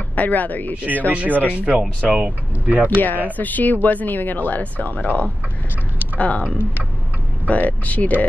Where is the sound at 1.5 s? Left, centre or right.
Right.